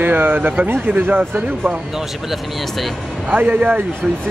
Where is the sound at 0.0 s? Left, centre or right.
Right.